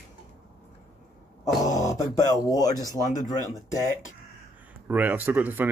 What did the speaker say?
Oh, a big bit of water just landed right on the deck. Right, I've still got to finish.